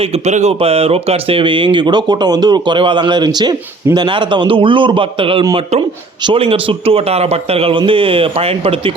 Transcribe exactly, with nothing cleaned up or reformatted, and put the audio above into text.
பிறகு இப்போ ரோப்கார் சேவை இயங்கி கூட கூட்டம் வந்து குறைவாக தாங்க இருந்துச்சு. இந்த நேரத்தை வந்து உள்ளூர் பக்தர்கள் மற்றும் சோளிங்கர் சுற்று வட்டார பக்தர்கள் வந்து பயன்படுத்தி.